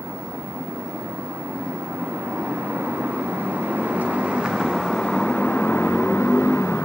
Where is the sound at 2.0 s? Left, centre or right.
Right; by 5.1 s centre.